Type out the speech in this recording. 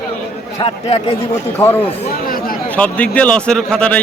60 টাকা কেজি প্রতি খরচ। সব দিক দিয়ে লসের খাতাটাই।